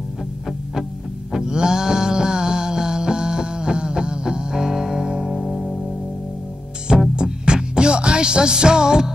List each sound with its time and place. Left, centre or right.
1.3 s music: right
5.2 s music: centre
5.5 s music: centre
7.2 s music: right